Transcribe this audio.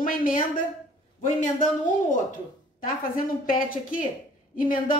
Uma emenda, vou emendando um no outro, tá? Fazendo um patch aqui, emendando.